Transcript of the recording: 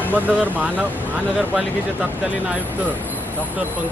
अहमदनगर महानगरपालिकेचे तत्कालीन आयुक्त डॉक्टर.